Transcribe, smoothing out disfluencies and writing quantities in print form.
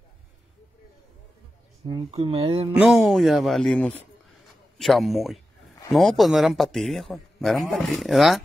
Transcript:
5:30, ¿no? No, ya valimos chamoy. No, pues no eran para ti, viejo. No eran para ti, ¿verdad?